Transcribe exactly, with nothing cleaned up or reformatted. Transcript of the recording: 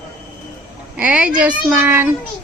এই জোসমান।